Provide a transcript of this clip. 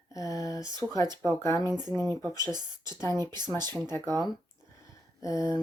Słuchać Boga, między innymi poprzez czytanie Pisma Świętego.